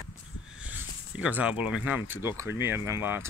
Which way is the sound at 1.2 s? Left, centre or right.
Centre.